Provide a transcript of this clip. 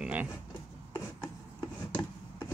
In there.